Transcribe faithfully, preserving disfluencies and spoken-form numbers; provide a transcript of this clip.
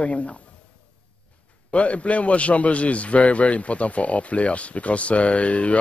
Him now. Well, playing World Championship is very, very important for all players because uh, you.